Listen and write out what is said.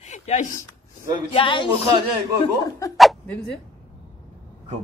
야, 이씨. 야, 이거 야, 몰카 아니야, 이거? 냄새? 그.